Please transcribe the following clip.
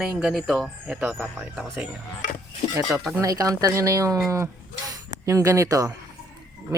Na yung ganito, ito, papakita ko sa inyo. Ito, pag na-encounter nyo na yung ganito,